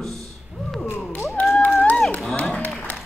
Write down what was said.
Huh?